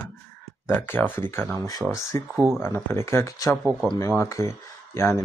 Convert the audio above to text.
za Kiafrika, na mwisho wa siku anapelekea kichapo kwa mume wake, yani.